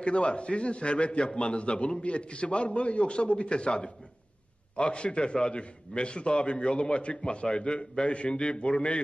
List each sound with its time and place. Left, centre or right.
0.0 s a man's voice: left